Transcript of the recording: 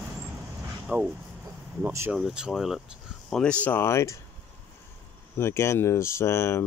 Oh, I'm not showing the toilet. On this side, and again, there's